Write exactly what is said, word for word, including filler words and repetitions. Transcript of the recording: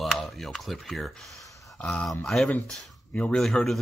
Uh, you know, clip here. Um, I haven't, you know, really heard of